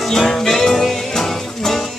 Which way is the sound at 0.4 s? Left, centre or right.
Centre.